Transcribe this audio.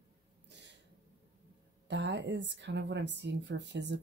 That is kind of what I'm seeing for physical.